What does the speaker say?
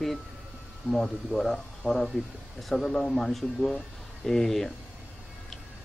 Modot gorá, hórafit. Esátolla manúic uggúa